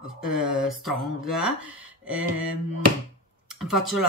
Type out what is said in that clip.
Strong. Faccio la